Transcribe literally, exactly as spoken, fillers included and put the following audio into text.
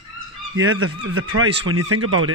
Yeah, the, the price, when you think about it.